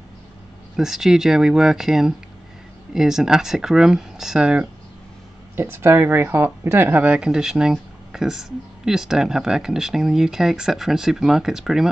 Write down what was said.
The studio we work in is an attic room, so it's very, very hot. We don't have air conditioning because you just don't have air conditioning in the UK except for in supermarkets pretty much.